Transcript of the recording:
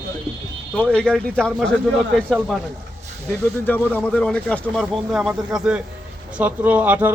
তো এই গাড়িটি 4 মাসের জন্য 23 সাল বানায়। দীর্ঘদিন যাবৎ আমাদের অনেক কাস্টমার ফোন দেয় আমাদের কাছে 17, 18।